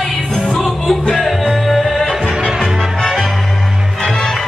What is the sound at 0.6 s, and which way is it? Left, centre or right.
Music, centre.